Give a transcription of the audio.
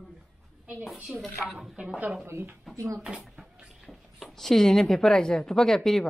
ꯑꯩꯅ ꯏꯁꯤꯡꯗ ꯀꯩꯅꯣ ꯇꯧꯔꯛꯄꯒꯤ ꯇꯤꯡꯉꯛꯄ꯫ ꯁꯤꯁꯤꯅꯦ ꯚꯦꯄꯔ ꯍꯥꯏꯁꯦ꯫ ꯂꯨꯄꯥ ꯀꯌꯥ ꯄꯤꯔꯤꯕ?